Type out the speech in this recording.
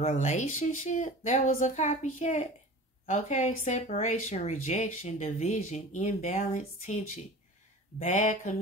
Relationship that was a copycat. Okay, separation, rejection, division, imbalance, tension, bad.